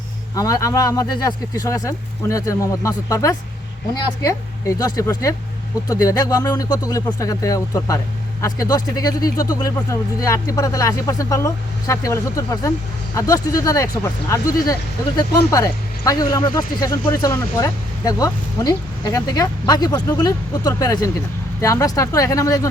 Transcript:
আমাদের যে আজকে কৃষক আছেন, উনি হচ্ছেন মোহাম্মদ মাসুদ পারভেজ। উনি আজকে এই 10টি প্রশ্নের উত্তর দেবে। দেখবো আমরা উনি কতগুলি প্রশ্ন এখান থেকে উত্তর পারে। আজকে 10টি থেকে যদি যতগুলি প্রশ্ন, যদি 8টি পারে তাহলে 80% পারলো, 7টি পারলে 70%, আর 10টি যদি তাহলে 100%। আর যদি এগুলোতে কম পারে, বাকিগুলো আমরা 10টি সেশন পরিচালনার পরে দেখবো উনি এখান থেকে বাকি প্রশ্নগুলির উত্তর পেরেছেন কিনা। তো আমরা স্টার্ট করে এখানে আমাদের একজন।